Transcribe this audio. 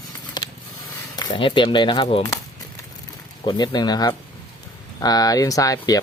ใส่ให้เต็มเลยนะครับผม กดนิดนึงนะครับ ดินทรายเปียก